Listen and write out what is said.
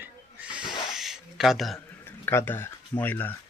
কাদা কাদা ময়লা।